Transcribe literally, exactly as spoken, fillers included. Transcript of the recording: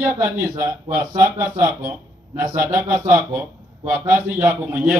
Kanisa kwa zaka zako na sadaka zako kwa kazi yako mwenyewe.